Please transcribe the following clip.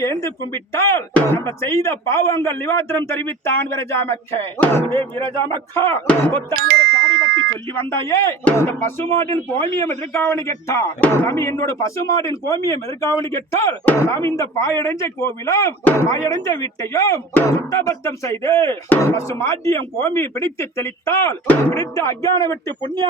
ஏந்து கும்பிட்டால் நம்ம செய்த பாவங்கள் நிவாரணம் தெரிவித்தான் விரஜாமக்க. வீரஜாமக்கா, கொத்தானோட சாணி பத்தி சொல்லி வந்தாயே, இந்த பசுமாட்டின் கோமியம் எதற்காவனு கேட்டார். சாமி, என்னோட பசுமாட்டின் கோமியம் எதற்காவனு கேட்டால், சாமி இந்த பாயடைஞ்ச கோவிலும் பாயடைஞ்ச வீட்டையும் சுத்தபத்தம் செய்து பசுமாட்டியம் கோமியம் பிடித்து தெளித்தால் பிடித்த அஞ்ஞான விட்டு புண்ணிய.